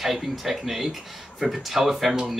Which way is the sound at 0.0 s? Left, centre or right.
Centre.